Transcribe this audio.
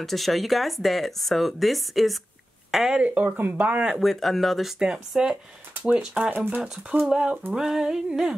To show you guys that. So this is added or combined with another stamp set, which I am about to pull out right now.